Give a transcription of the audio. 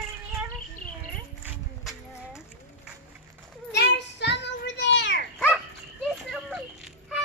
Over here. There's some over there. There's some.